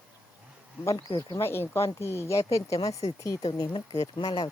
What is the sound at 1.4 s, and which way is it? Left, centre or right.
Speech, left.